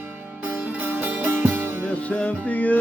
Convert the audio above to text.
Ne sevdiğim.